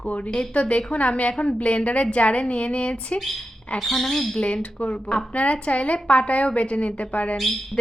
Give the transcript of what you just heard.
করি। এই তো দেখুন, আমি এখন ব্লেন্ডারের জারে নিয়ে নিয়েছি। এখন আমি ব্লেন্ড করব। আপনারা চাইলে পাটায়ও বেটে নিতে পারেন।